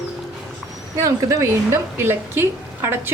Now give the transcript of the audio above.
ഇനി നമുക്കിത് വീണ്ടും ഇളക്കി അടച്ചു.